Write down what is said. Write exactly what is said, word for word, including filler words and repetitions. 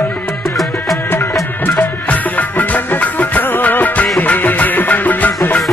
جو پنهل سان پيو پيوند.